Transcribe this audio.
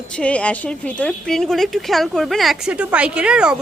হচ্ছে অ্যাশের ভিতরে প্রিন্টগুলো একটু খেয়াল করবেন, এক সেটও পাইকারি আর।